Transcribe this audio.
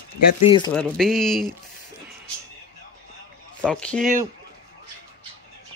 Got these little beads. So cute.